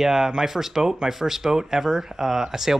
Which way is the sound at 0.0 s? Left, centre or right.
Centre.